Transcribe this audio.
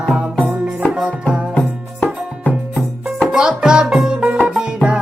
মনের কথা, কথা গুরুজিরা।